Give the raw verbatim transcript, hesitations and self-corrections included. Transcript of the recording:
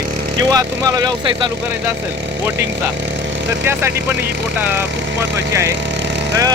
किंवा तुम्हाला व्यवसाय चालू करायचा असेल बोटिंगचा, तर त्यासाठी पण ही बोट अ, खूप महत्त्वाची आहे. तर.